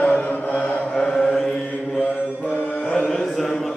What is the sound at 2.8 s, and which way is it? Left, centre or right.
Music, centre.